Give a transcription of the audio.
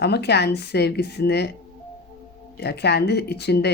Ama kendi sevgisini ya kendi içinde.